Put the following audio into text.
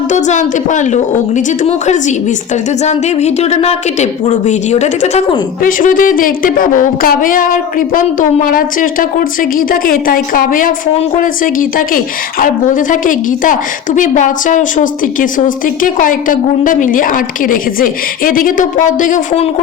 জানতে পারলো অগ্নিজিৎ মুখার্জি। বিস্তারিত জানতে ভিডিওটা না কেটে পুরো ভিডিওটা দেখতে থাকুন। শুরুতে দেখতে পাবো কাবেয়া আর কৃপান্ত মারার চেষ্টা করছে গীতাকে, তাই কাবেয়া ফোন করেছে গীতাকে আর বলতে থাকে, গীতা তুমি বাঁচাও স্বস্তিককে, স্বস্তিককে কয়েকটা গুন্ডা মিলিয়ে আটকে রেখেছে। এদিকে তো পদ্মকে ফোন।